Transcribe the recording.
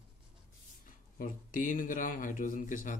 और 3 gram hydrogen के साथ।